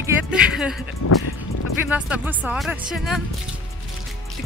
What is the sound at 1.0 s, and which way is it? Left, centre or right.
Speech, left.